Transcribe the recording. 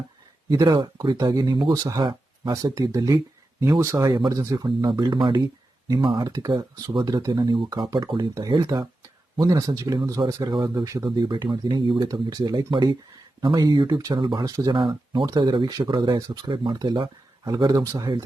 ಇದರ ಕುರಿತಾಗಿ ನಿಮಗೂ ಸಹ ಆಸಕ್ತಿ ಇದ್ದಲ್ಲಿ ನೀವು ಸಹ ಎಮರ್ಜೆನ್ಸಿ ಫಂಡ್ನ ಬಿಲ್ಡ್ ಮಾಡಿ ನಿಮ್ಮ ಆರ್ಥಿಕ ಸುಭದ್ರತೆಯನ್ನು ನೀವು ಕಾಪಾಡ್ಕೊಳ್ಳಿ ಅಂತ ಹೇಳ್ತಾ ಮುಂದಿನ ಸಂಚಿಕೆಯಲ್ಲಿ ಇನ್ನೊಂದು ಸ್ವಾರಸ್ಯಕರವಾದ ವಿಷಯದೊಂದಿಗೆ ಭೇಟಿ ಮಾಡ್ತೀನಿ. ಈ ವಿಡಿಯೋ ತಮಗೆ ಲೈಕ್ ಮಾಡಿ. ನಮ್ಮ ಈ ಯೂಟ್ಯೂಬ್ ಚಾನಲ್ ಬಹಳಷ್ಟು ಜನ ನೋಡ್ತಾ ಇದ್ದಾರೆ ವೀಕ್ಷಕರು, ಆದರೆ ಸಬ್ಸ್ಕ್ರೈಬ್ ಮಾಡ್ತಾ ಇಲ್ಲ. ಅಲ್ಗಾರಿದಮ್ ಸಹ ಹೇಳ್ತಾ.